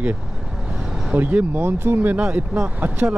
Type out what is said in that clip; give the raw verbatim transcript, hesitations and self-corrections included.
और ये मानसून में ना इतना अच्छा।